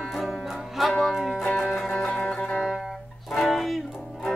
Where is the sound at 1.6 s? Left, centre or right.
Centre.